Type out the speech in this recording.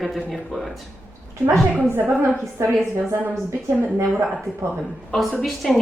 Negatywnie wpływać. Czy masz jakąś zabawną historię związaną z byciem neuroatypowym? Osobiście nie.